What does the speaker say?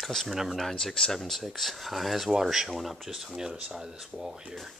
Customer number 9676 has water showing up just on the other side of this wall here.